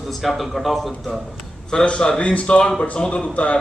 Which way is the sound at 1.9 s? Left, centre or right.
Left.